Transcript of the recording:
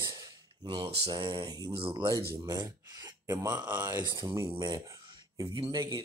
You know what I'm saying? He was a legend, man. In my eyes, to me, man, if you make it